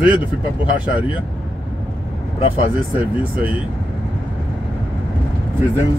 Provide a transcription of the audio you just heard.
Cedo fui pra borracharia para fazer serviço aí. Fizemos.